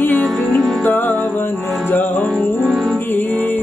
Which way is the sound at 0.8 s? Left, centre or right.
Left.